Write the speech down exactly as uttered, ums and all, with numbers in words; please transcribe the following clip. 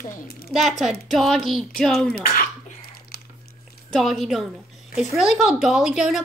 That's a doggy donut. Doggy donut. It's really called Dolly Donut.